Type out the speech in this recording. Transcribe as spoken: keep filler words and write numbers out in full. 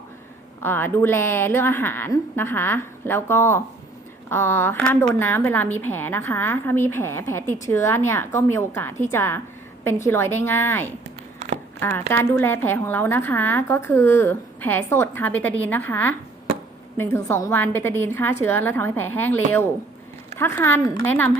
เอ่อดูแลเรื่องอาหารนะคะ แล้วก็ เอ่อห้ามโดนน้ำเวลามีแผลนะคะ ถ้ามีแผลแผลติดเชื้อเนี่ยก็มีโอกาสที่จะเป็นคีลอยด์ได้ง่าย อ่าการดูแลแผลของเรานะคะก็คือแผลสดทาเบตาดีนนะคะ หนึ่งถึงสอง วันเบตาดีนฆ่าเชื้อแล้วทำให้แผลแห้งเร็ว ถ้าคันแนะนำ